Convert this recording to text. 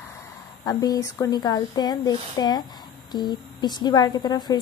अभी इसको निकालते हैं, देखते हैं कि पिछली बार की तरह फिर।